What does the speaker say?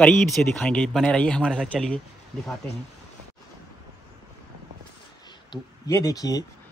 करीब से दिखाएंगे, बने रहिए हमारे साथ, चलिए दिखाते हैं। तो ये देखिए।